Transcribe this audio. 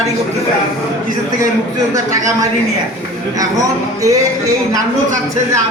করতেছে কিসের থেকে? মুক্তিযোদ্ধার টাকা মারিয়ে নিয়ে। এখন এই নান্নু চাচ্ছে যে।